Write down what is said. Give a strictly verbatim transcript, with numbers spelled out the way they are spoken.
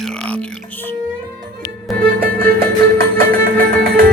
Atıyoruz.